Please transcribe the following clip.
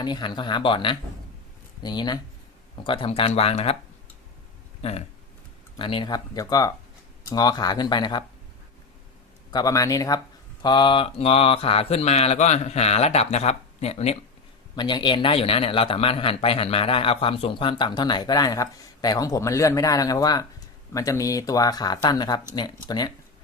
นี่หันเข้าหาบอร์ดนะ อย่างนี้นะ ผมก็ทำการวางนะครับ มานี้นะครับ เดี๋ยวก็ งอขาขึ้นไปนะครับ ก็ประมาณนี้นะครับ พองอขาขึ้นมาแล้วก็หาระดับนะครับ เนี่ยวันนี้ มันยังเอ็นได้อยู่นะเนี่ยเราสามารถหันไปหันมาได้เอาความสูงความต่ำเท่าไหร่ก็ได้นะครับ แต่ของผมมันเลื่อนไม่ได้แล้วไงเพราะว่ามันจะมีตัวขาสั้นนะครับ เนี่ยตัวเนี้ย